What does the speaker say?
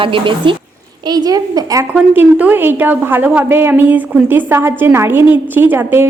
লাগে বেশি। এই যে এখন কিন্তু এইটা ভালোভাবে আমি খুন্তির সাহায্যে নাড়িয়ে নিচ্ছি, যাতে